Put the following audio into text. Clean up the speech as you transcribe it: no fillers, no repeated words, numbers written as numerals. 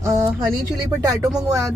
Honey chilli potato मंगवाया।